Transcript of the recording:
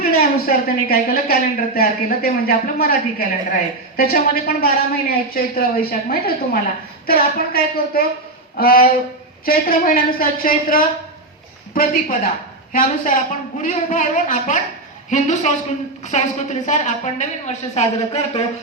नुसार त्यांनी काय केलं, कॅलेंडर तयार केलं. ते म्हणजे आपलं मराठी कॅलेंडर आहे. त्याच्यामध्ये पण 12 महिने आहेत, चैत्र, वैशाख, माहिती आहे तुम्हाला. तर आपण काय करतो, चैत्र महिन्यानुसार चैत्र प्रतिपदा ह्यानुसार आपण गुढी उभारून आपण हिंदू संस्कृतीनुसार आपण नवीन वर्ष साजरं करतो.